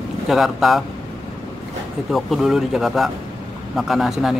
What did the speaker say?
Jakarta. Itu waktu dulu di Jakarta makan asinan.